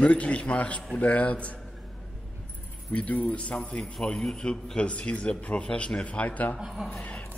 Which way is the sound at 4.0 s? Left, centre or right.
Centre.